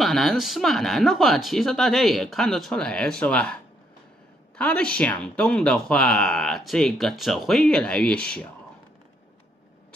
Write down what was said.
司马南的话，其实大家也看得出来，是吧？他的响动的话，这个只会越来越小。